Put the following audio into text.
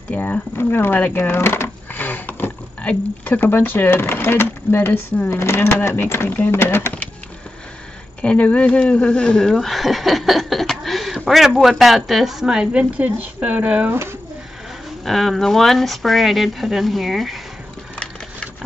Yeah, I'm gonna let it go. I took a bunch of head medicine, and you know how that makes me kinda woohoo hoo hoo hoo. We're gonna whip out this, my vintage photo. The one spray I did put in here.